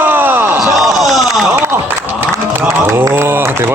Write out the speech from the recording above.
와, 대박.